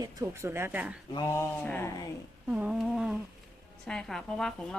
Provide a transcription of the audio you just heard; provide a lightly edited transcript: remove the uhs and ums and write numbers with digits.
ถูกสุดแล้วจ้ะ อ๋อ ใช่ อ๋อ ใช่ค่ะ เพราะว่าของเรา